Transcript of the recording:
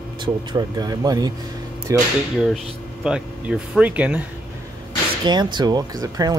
Tool truck guy money to update your freaking scan tool, because apparently